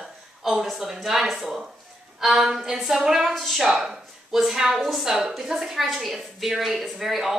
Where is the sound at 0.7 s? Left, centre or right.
Centre.